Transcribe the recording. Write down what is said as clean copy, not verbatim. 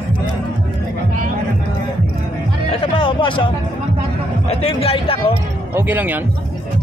Ito pa, oh, boss, oh. Ito yung glide ko. Okay lang yan.